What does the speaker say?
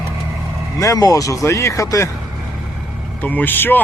Не можу заїхати, тому що.